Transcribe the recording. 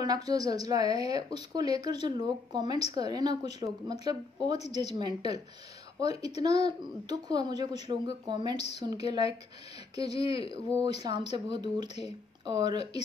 जो ज़लज़ला आया है उसको लेकर जो लोग कमेंट्स कर रहे हैं ना, कुछ लोग मतलब बहुत ही जजमेंटल, और इतना दुख हुआ मुझे कुछ लोगों के कमेंट्स सुन के, लाइक कि जी वो इस्लाम से बहुत दूर थे और इस।